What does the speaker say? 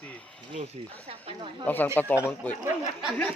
โล 4 เราสั่งปลาตองเบิ่งเปิด